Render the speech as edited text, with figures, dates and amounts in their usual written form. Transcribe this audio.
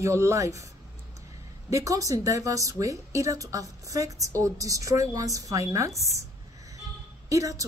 Your life. They comes in diverse way, either to affect or destroy one's finance, either to